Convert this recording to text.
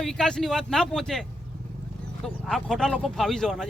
વિકાસની વાત ના પહોંચે તો આ ખોટા લોકો ફાવી જવાના છે.